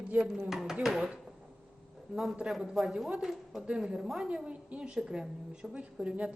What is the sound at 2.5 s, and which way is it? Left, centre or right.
A woman's voice, centre.